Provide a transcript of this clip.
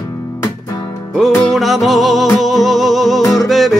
Un amor.